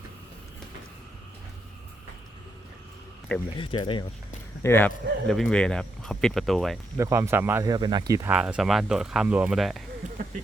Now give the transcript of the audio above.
เต็มเลยเจอได้ไงวะนี่นะครับ Living Way นะครับเขาปิดประตูไว้ ด้วยความสามารถที่จะเป็นนักกีฬาสามารถโดดข้ามรั้วมาได้